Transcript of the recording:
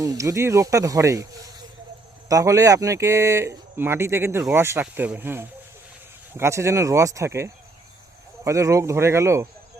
যদি রোগটা ধরে তাহলে আপনাকে মাটিতে কিন্তু রস রাখতে হবে। হ্যাঁ, গাছে যেন রস থাকে। হয়তো রোগ ধরে গেল।